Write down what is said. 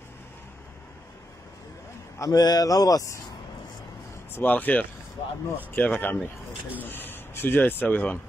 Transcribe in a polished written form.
عمي نورس، صباح الخير. صباح النور. كيفك عمي؟ شو جاي تسوي هون؟